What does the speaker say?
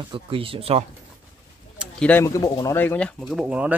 Cực kỳ xịn sò. Thì đây một cái bộ của nó đây có nhá, một cái bộ của nó đây.